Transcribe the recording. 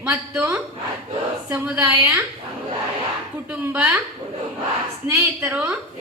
ಮತ್ತು ಸಮುದಾಯ, ಕುಟುಂಬ, ಸ್ನೇಹಿತರು.